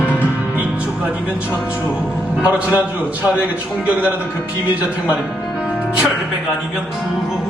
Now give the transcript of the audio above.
이쪽 아니면 저쪽. 바로 지난주 차리에게 총격이 날아든 그 비밀 저택 말입니다. 결백 아니면 불호.